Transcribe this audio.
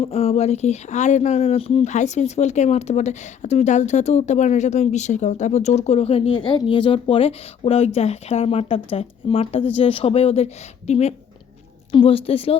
বলে কি, আরে না না না, তুমি ভাইস প্রিন্সিপালকে মারতে পারে আর তুমি জাদু ছাড়া উঠতে পারো না, এটা তো আমি বিশ্বাস করো। তারপর জোর করে ওখানে নিয়ে যায়। নিয়ে যাওয়ার পরে ওরা ওই খেলার মাঠটাতে যায়। মাঠটাতে যেয়ে সবাই ওদের টিমে বসতেছিল।